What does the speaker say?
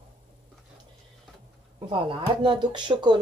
Voilà، عندنا دوك الشوكولا.